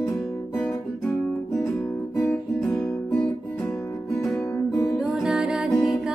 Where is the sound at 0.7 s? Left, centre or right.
Centre.